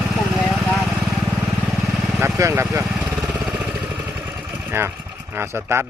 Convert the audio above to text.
ปรุงแล้วได้ ดับเครื่องดับเครื่อง สตาร์ท